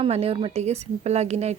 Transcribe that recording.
ಮನೆಯವ್ರ ಮಟ್ಟಿಗೆ ಸಿಂಪಲ್ ಆಗಿನೇ.